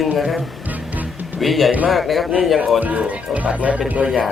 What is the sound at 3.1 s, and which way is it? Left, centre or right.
Speech, right.